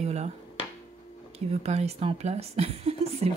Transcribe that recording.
Là, qui veut pas rester en place. C'est